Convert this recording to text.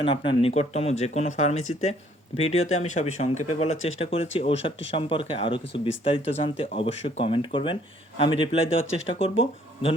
আপনার নিকটতম যে কোনো ফার্মেসিতে। ভিডিওতে আমি সবই সংক্ষেপে বলার চেষ্টা করেছি। ঔষধটি সম্পর্কে আরও কিছু বিস্তারিত জানতে অবশ্যই কমেন্ট করবেন, আমি রিপ্লাই দেওয়ার চেষ্টা করব। ধন্যবাদ।